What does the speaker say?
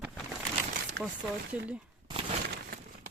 Спасателі.